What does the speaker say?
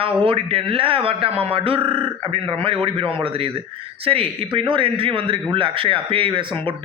ஓடிட்டேன்ல வரட்டா மாமா டுர் அப்படின்ற மாதிரி ஓடி போயிடுவான் போல தெரியுது. சரி, இப்போ இன்னொரு என்ட்ரியும் வந்திருக்கு உள்ள. அக்ஷயா பேய் வேஷம் போட்டு.